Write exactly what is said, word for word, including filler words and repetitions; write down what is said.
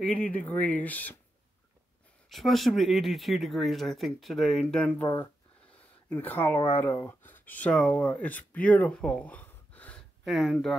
eighty degrees. It's supposed to be eighty-two degrees, I think, today in Denver, in Colorado. So uh, it's beautiful. And uh,